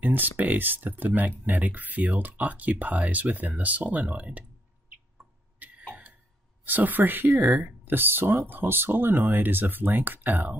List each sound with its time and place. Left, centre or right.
0.0 s speech: right
5.6 s a sound: right
6.6 s speech: right